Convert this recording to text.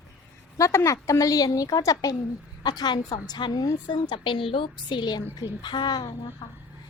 พระตำหนักกำมะเลียนนี้ก็จะเป็นอาคารสองชั้น ซึ่งจะเป็นรูปสี่เหลี่ยมผืนผ้านะคะ